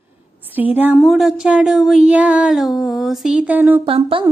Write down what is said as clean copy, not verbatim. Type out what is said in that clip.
శ్రీరాముడొచ్చాడు ఉయ్యాలో, సీతను.